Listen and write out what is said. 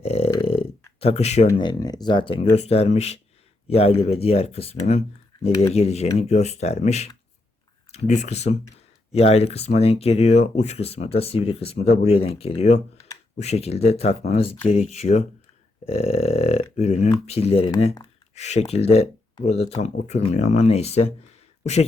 Takış yönlerini zaten göstermiş. Yaylı ve diğer kısmının nereye geleceğini göstermiş. Düz kısım yaylı kısma denk geliyor. Uç kısmı da sivri kısmı da buraya denk geliyor. Bu şekilde takmanız gerekiyor. Ürünün pillerini şu şekilde, burada tam oturmuyor ama neyse. Bu şekilde.